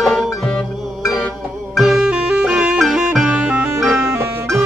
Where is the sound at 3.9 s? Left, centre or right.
Right.